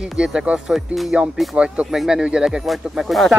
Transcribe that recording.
Higgyétek azt, hogy ti jampik vagytok, meg menő gyerekek vagytok, meg hogy Hát.